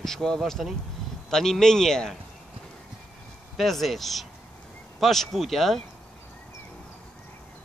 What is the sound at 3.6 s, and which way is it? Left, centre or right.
Speech, centre.